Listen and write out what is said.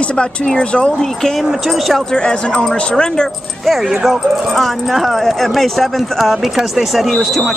He's about 2 years old. He came to the shelter as an owner surrender. There you go. On May 7th because they said he was too much.